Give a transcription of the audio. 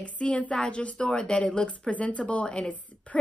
See inside your store that it looks presentable and it's pretty.